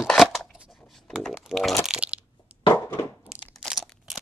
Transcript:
These are plastic.